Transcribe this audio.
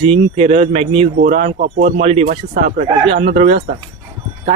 Zinc, ferrous, manganese, boron, copper, molybdenum असे सहा प्रकारचे अन्नद्रव्य असतात. काय?